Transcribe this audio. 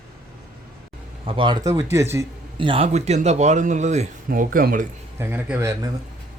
അപ്പോൾ അടുത്ത കുറ്റി വെച്ച് ഞാൻ കുറ്റി എന്താ പാടെന്നുള്ളത് നോക്കുക നമ്മൾ എങ്ങനെയൊക്കെയാണ് വരണതെന്ന്.